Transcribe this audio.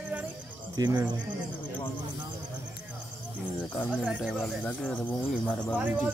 3000। 3000 କାମ ଗୁଟାଏ ବାଲ ଲାଗେ ତ ମାରବା।